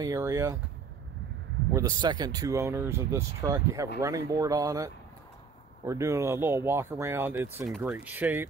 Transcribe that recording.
Area. We're the second two owners of this truck. You have a running board on it. We're doing a little walk around. It's in great shape.